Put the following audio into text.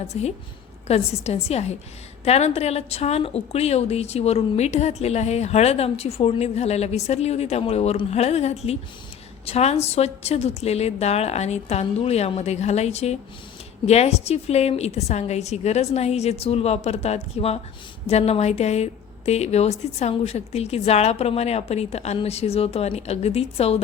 हे कन्सिस्टन्सी आहे. त्यानंतर याला छान उकळी येऊ द्यायची. वरून मीठ घातलेलं आहे. हळद आमची फोडणीत घालायला विसरली होती, त्यामुळे वरून हळद घातली. छान स्वच्छ धुतलेले डाळ आणि तांदूळ यामध्ये घालायचे. गॅसची फ्लेम इथं सांगायची गरज नाही, जे चूल वापरतात किंवा ज्यांना माहिती आहे ते व्यवस्थित सांगू शकतील की जाळाप्रमाणे आपण इथं अन्न शिजवतो आणि अगदी चवदार.